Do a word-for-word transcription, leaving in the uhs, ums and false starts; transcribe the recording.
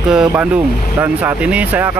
ke Bandung. Dan saat ini saya akan